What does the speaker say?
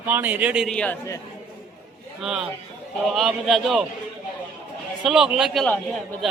પાણી રેડી રહ્યા છે. હા, તો આ બધા જો શ્લોક લખેલા છે બધા.